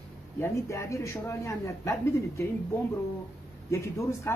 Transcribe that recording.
یعنی دبیر شورای عالی امنیت. بعد می‌دونید که این بمب رو یکی دو روز قبل.